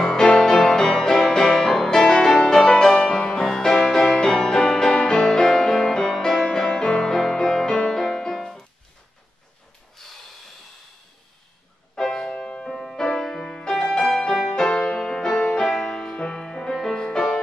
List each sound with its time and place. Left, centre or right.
0.0 s music: centre
10.0 s snort: centre
11.9 s music: centre
12.2 s music: centre
14.5 s music: centre